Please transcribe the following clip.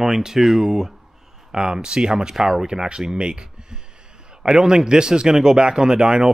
Going to see how much power we can actually make. I don't think this is going to go back on the dyno.